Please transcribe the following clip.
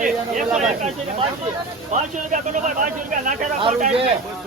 181 ને 82, 82 રૂપિયા કરો ભાઈ, 82 રૂપિયા લાખેરા. સારું છે.